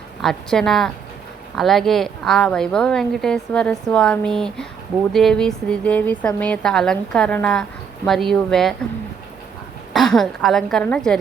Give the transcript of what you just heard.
అర్చన, అలాగే ఆ వైభవ వెంకటేశ్వర స్వామి భూదేవి శ్రీదేవి సమేత అలంకరణ మరియు అలంకరణ.